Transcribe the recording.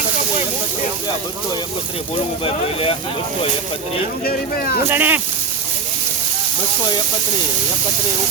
31 રૂપિયા, 231 બોલવું ભાઈ બોલ્યા, 231, 231, 31.